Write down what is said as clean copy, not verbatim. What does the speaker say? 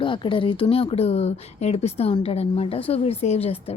అక్కడ రీతుని ఒకడు ఏడిపిస్తూ ఉంటాడనమాట. సో వీడు సేవ్ చేస్తాడు.